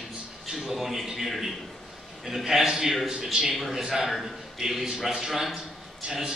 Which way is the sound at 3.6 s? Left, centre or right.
Centre.